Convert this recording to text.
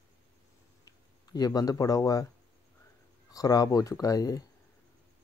ये बंद पड़ा हुआ है, ख़राब हो चुका है ये।